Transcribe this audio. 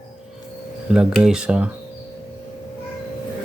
Lagay sa.